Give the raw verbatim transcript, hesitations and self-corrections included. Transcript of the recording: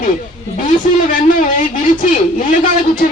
బీసీలు వెన్ను విరిచి ఇల్లు కాడ కూర్చో.